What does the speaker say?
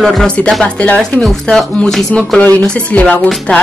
Rosita pastel. La verdad es que me gusta muchísimo el color y no sé si le va a gustar.